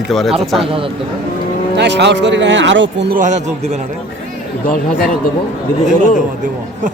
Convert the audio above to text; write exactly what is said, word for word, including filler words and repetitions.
নিতে পারে চাচা। আরো পাঁচ হাজার দেবো। না, সাহস করি না, আরো পনেরো হাজার যোগ দেবেন। আরে দশ হাজারও দেবো, দেবো। দেবো দেবো।